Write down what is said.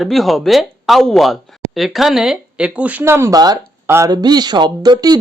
আরবি হবে আউয়াল। এখানে 21 নাম্বার আরবি শব্দটি।